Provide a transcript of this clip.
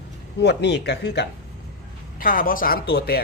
งวดนี้ก็คือกัน ถ้าบ่สามตัวแตก